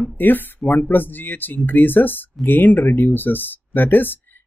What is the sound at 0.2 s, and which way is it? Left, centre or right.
Speech, left.